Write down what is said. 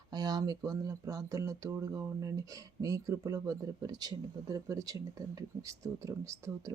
అయా మీకు వందల ప్రార్థనలో తోడుగా ఉండండి. మీ కృపలో భద్రపరచండి, భద్రపరచండి తండ్రి. మీకు స్తోత్రం, స్తోత్రం.